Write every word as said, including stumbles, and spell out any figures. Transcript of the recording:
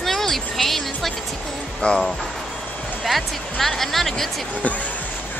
Not really pain, it's like a tickle. Oh. A bad tickle, not, not a good tickle.